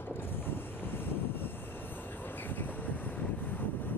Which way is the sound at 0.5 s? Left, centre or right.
Left.